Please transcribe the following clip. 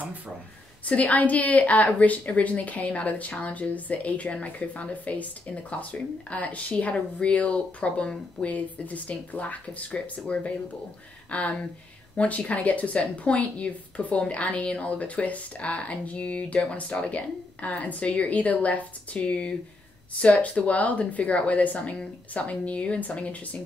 Come from? So the idea originally came out of the challenges that Adrienne, my co-founder, faced in the classroom. She had a real problem with the distinct lack of scripts that were available. Once you kind of get to a certain point, you've performed Annie and Oliver Twist, and you don't want to start again. And so you're either left to search the world and figure out where there's something new and something interesting.